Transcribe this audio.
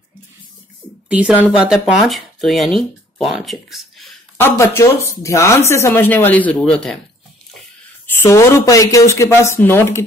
तीसरा अनुपात है 5, तो यानी 5x। अब बच्चों ध्यान से समझने वाली जरूरत है, 100 रुपए के उसके पास नोट।